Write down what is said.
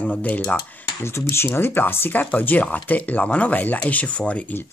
Del tubicino di plastica e poi girate la manovella, esce fuori il